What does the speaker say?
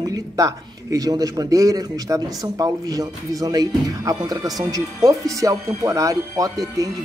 Militar, região das Bandeiras, no estado de São Paulo, visando aí a contratação de oficial temporário OTT em